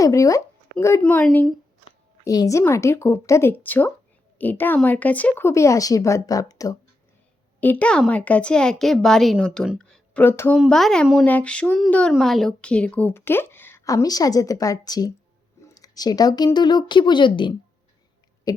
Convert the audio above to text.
Everyone, good morning. এই যে মাটির কূপটা দেখছো, এটা আমার কাছে খুবই আশীর্বাদপ্রাপ্ত। এটা আমার কাছে একেবারেই নতুন। প্রথমবার এমন এক সুন্দর মা লক্ষ্মীর কূপকে আমি সাজাতে পারছি, সেটাও কিন্তু লক্ষ্মী পুজোর দিন।